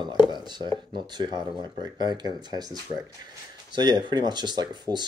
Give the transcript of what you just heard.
Like that, so not too hard, it won't break back, and the taste is great. So yeah, pretty much just like a full.